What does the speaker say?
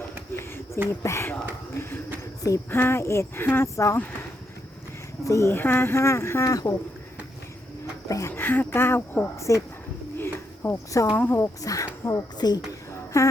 48 10 51 52 4 55 56 8 59 60 62 63 64 5.